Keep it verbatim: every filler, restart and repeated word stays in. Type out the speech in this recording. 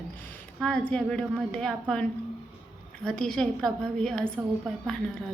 आज या व्हिडिओमध्ये आपण अतिशय प्रभावी असा उपाय पाहणार आहोत.